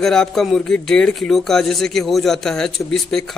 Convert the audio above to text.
अगर आपका मुर्गी 1.5 किलो का जैसे कि हो जाता है 24 पे।